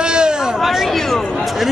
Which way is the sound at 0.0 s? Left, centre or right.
Right.